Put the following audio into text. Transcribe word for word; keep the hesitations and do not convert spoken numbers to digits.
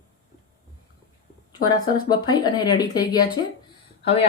ચોરા સરસ બફાઈ અને રેડી થઈ ગયા છે. હવે.